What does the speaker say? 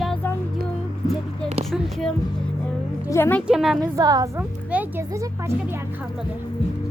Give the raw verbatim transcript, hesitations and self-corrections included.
Birazdan videoyu bitebilir çünkü e, Yemek yememiz lazım. Ve gezecek başka bir yer kalmadı.